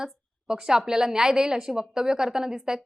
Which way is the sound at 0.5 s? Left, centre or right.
Centre.